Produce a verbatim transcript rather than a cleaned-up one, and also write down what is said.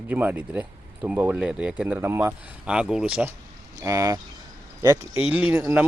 ಮಾಡಿದರೆ ತುಂಬ ಒಳ್ಳೆಯದು. ಯಾಕೆಂದರೆ ನಮ್ಮ ಆ ಗೂಡು ಸಹ ಯಾಕೆ ಇಲ್ಲಿ ನಮ್ಮ.